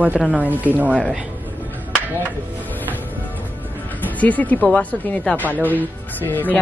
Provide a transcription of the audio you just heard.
4,99. Si ese tipo vaso tiene tapa, lo vi. Sí, mira,